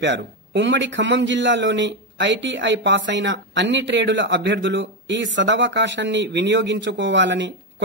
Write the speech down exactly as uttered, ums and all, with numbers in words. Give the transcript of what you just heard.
ఉమ్మడి ఖమ్మం జిల్లాలోని ఐటీఐ పాసైన అన్ని ట్రేడుల అభ్యర్థులు ఈ సదవకాశాన్ని వినియోగించుకోవాలని.